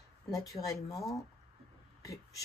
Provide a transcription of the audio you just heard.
Naturellement.